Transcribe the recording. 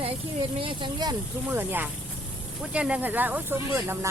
ในชีวิตแม่สังเวียนทุกมื้อเนี่ย กูจะนึงเห็นว่าโอ้สมบูรณ์นำ